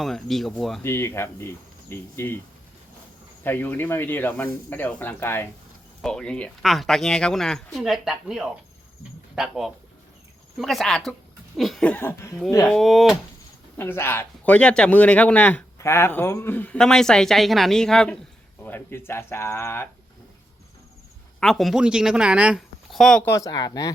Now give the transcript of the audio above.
ดีกว่าวัว ดีครับ ดีดีดี ถ้าอยู่นี่ไม่ดีหรอกมันไม่ได้ออกกำลังกายออกอย่างเงี้ย อ่ะตักยังไงครับคุณอา ยังไงตักนี่ออก ตักออก มันก็สะอาดทุก โอ้ มันก็สะอาด ขออนุญาตจับมือเลยครับคุณอา ครับผม ทำไมใส่ใจขนาดนี้ครับ โอ้ยกินสะอาด เอาผมพูดจริงๆนะคุณอานะ ข้อก็สะอาดนะ